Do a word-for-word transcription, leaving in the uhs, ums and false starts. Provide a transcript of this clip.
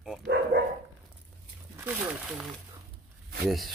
Давайте вот. Здесь.